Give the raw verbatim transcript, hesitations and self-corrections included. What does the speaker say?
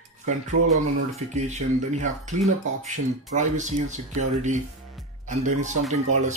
control on the notification, then you have cleanup option, privacy and security, and then it's something called as